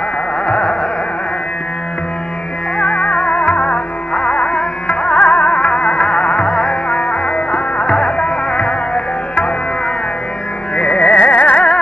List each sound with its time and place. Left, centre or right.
0.5 s carnatic music: left
2.8 s music: left
10.8 s carnatic music: left